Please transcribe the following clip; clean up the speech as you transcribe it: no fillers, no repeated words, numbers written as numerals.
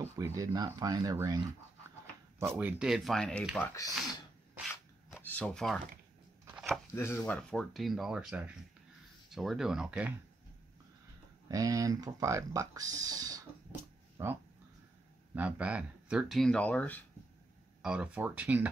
We did not find the ring, but we did find $8 so far. This is what, a $14 session. So we're doing okay. And for $5, well, not bad. $13 out of $14.